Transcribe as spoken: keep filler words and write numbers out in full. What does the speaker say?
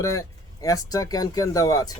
Extra can can দেওয়া আছে।